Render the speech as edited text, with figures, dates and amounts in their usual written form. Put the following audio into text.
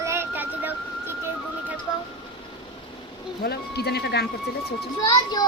তার জন্য চিত্রের ভূমি থাকবো। বলো, কি জানি একটা গান করছিলে ছোট। জো।